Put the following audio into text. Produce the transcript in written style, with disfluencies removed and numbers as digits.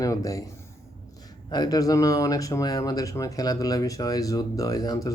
দেয়। আর এটার জন্য অনেক সময় আমাদের সময় খেলাধুলা বিষয়, যুদ্ধ, এই যে।